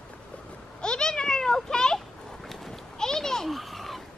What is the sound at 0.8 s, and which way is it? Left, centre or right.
Meow, left.